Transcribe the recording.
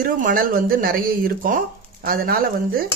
மணல் வந்து நிறைய இருக்கும். அதனால் வந்து.